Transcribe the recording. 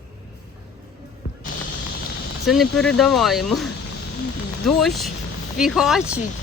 Це не передаваємо. Дощ фігачить.